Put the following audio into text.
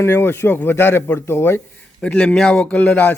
એવો શોખ વધારે પડતો હોય, એટલે મેં આવો કલર આ.